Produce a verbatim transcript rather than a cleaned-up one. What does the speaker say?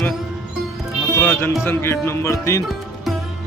Mathura junction gate number तीन।